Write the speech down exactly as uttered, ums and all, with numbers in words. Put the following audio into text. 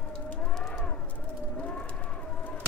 (no speech)